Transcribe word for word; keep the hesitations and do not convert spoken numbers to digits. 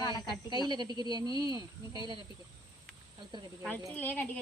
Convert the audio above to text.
கையில கட்டிக்கிறியா நீ? நீ கையில கட்டிக்க, கழுத்துல கட்டிக்க. கழுத்திலே கட்டிக்க.